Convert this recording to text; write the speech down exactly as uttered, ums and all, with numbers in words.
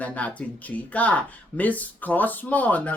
Natin chika, Miss Cosmo ng